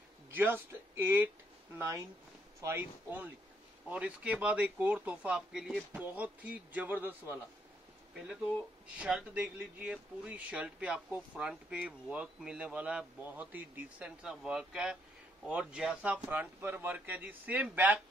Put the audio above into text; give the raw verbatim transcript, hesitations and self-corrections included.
Just eight nine five only. और इसके बाद एक और तोहफा आपके लिए बहुत ही जबरदस्त वाला। पहले तो शर्ट देख लीजिए, पूरी शर्ट पे आपको फ्रंट पे वर्क मिलने वाला है, बहुत ही डिसेंट सा वर्क है। और जैसा फ्रंट पर वर्क है जी, सेम बैक।